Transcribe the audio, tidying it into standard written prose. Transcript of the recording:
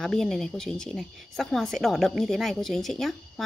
Biên này này cô chú anh chị này, sắc hoa sẽ đỏ đậm như thế này cô chú anh chị nhá. Hoa.